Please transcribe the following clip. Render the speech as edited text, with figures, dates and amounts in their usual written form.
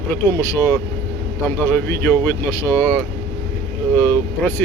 При тому, що там навіть в відео видно, що просічка.